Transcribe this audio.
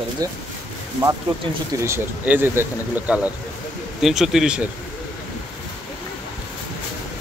যে মাত্র 330-এর। এই যে দেখেন এগুলো কালার 330-এর।